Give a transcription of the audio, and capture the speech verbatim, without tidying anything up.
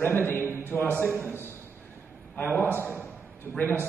Remedy to our sickness, ayahuasca, to bring us.